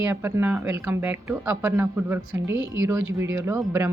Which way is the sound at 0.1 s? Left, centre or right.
Centre.